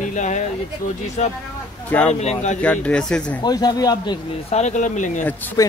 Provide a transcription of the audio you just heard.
नीला है, ये फिरोजी, सब क्या बात, क्या ड्रेसेस हैं। कोई सा भी आप देख लीजिए, सारे कलर मिलेंगे। अच्छा।